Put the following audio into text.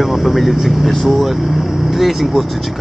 Uma família de 5 pessoas, 3 encosto de